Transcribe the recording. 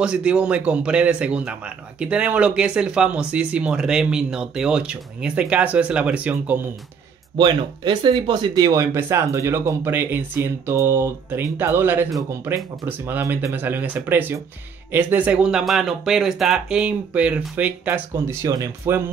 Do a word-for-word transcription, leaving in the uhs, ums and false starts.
Dispositivo me compré de segunda mano. Aquí tenemos lo que es el famosísimo Redmi Note ocho. En este caso es la versión común. Bueno, este dispositivo empezando yo lo compré en ciento treinta dólares, lo compré, aproximadamente me salió en ese precio. Es de segunda mano, pero está en perfectas condiciones. Fue